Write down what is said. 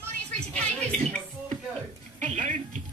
Hello.